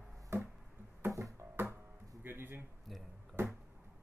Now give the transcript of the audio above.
You good, Eugene? Yeah, go.